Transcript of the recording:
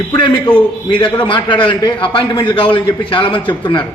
ఇప్పుడే మీకు మీ దగ్గర మాట్లాడాలంటే అపాయింట్మెంట్లు కావాలని చెప్పి చాలా మంది చెప్తున్నారు.